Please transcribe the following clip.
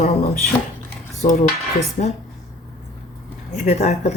Almamışım. Zor oldu kesmem. Evet arkadaşlar.